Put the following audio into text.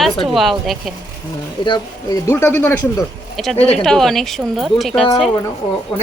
Just wow, দেখেন। হ্যাঁ, এটা এই দুলটাও কিন্তু অনেক সুন্দর। এটা দুলটাও অনেক সুন্দর, ঠিক আছে। অনেক।